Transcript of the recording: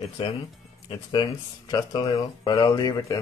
It's in. It stings just a little, but I'll leave it in.